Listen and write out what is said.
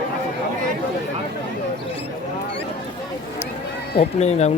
Opening round.